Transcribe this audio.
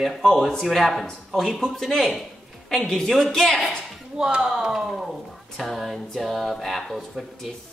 Oh, let's see what happens. Oh, he poops an egg and gives you a gift! Whoa! Tons of apples for this.